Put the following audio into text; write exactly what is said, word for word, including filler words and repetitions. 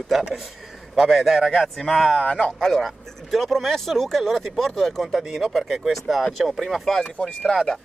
Vabbè dai ragazzi, ma no, allora te l'ho promesso Luca, allora ti porto dal contadino, perché questa, diciamo, prima fase di fuoristrada.